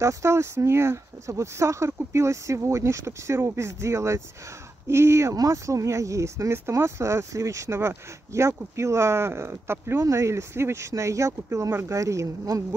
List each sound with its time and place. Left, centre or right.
0.0 s speech: right
5.3 s speech: right